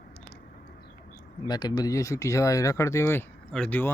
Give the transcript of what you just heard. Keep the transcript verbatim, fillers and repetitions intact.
બાકી બધી જો છૂટી સવારી રખડતી હોય અડધી.